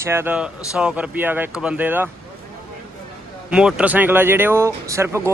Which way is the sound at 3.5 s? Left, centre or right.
Centre.